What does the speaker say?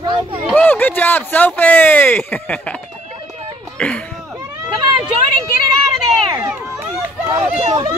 Woo, good job, Sophie! Come on, Jordan, get it out of there!